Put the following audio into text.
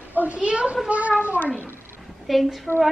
I'll see you tomorrow morning. Thanks for watching.